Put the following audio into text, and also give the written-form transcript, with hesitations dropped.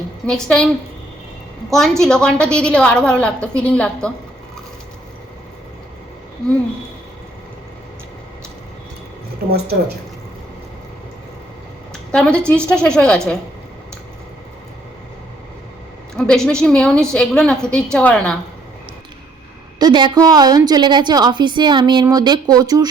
Next time corn ছিল, কর্নটা দিয়ে দিলেও আরও ভালো লাগতো, ফিলিং লাগতো। একটু ময়েশ্চার আছে। তার মধ্যে চিজটা শেষ হয়ে গেছে। বেশি বেশি মেয়োনিজ এগুলো না খেতে ইচ্ছা করে না। তো দেখো অয়ন চলে গেছে অফিসে, আমি এর মধ্যে কচুর।